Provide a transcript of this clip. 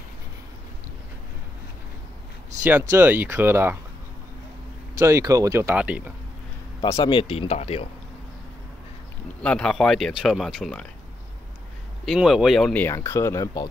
像这一颗呢，这一颗我就打顶了，把上面顶打掉，让它发一点侧蔓出来。因为我有两颗能保。